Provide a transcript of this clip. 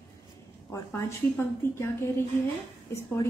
और पांचवी पंक्ति क्या कह रही है इस पौड़ी?